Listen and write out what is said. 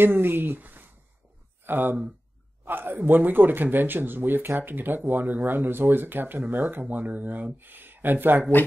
In the when we go to conventions, we have Captain Canuck wandering around. There's always a Captain America wandering around. In fact, we